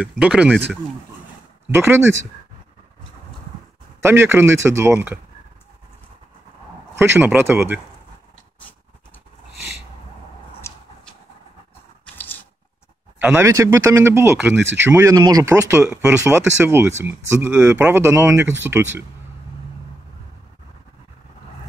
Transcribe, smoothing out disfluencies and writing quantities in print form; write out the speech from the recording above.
До криниці. До криниці. Там є криниця дзвонка. Хочу набрати води. А навіть якби там і не було криниці, чому я не можу просто пересуватися вулицями? Це право дано мені Конституцією.